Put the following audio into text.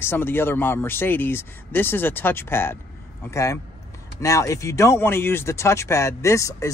Some of the other Mercedes, this is a touchpad, okay? Now, if you don't want to use the touchpad, this is